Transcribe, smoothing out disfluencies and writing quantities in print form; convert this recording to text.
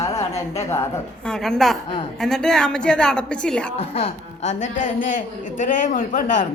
അതാണ് എന്റെ കാതം. ആ കണ്ട, എന്നിട്ട് അമ്മച്ചി അത് അടപ്പിച്ചില്ല. എന്നിട്ട് എന്നെ ഇത്രയും മുഴുപ്പുണ്ടായിരുന്നു.